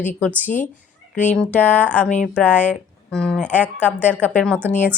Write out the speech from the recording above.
করছি। ক্রিমটা আমি প্রায় 1 কাপ 1.5 কাপের মতো নিয়েছি।